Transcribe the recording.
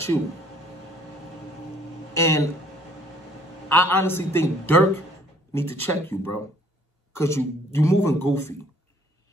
You. And I honestly think Durk need to check you, bro. Because you moving goofy.